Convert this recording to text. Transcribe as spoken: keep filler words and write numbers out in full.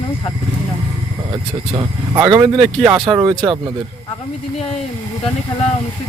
এবং থার্ড পজিশনে অংশগ্রহণ। আচ্ছা আচ্ছা, আগামী দিনে কি আশা রয়েছে আপনাদের? আগামী দিনে ভুটানে খেলা অনুষ্ঠিত।